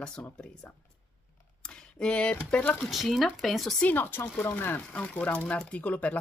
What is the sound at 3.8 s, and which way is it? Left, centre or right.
Speech, left.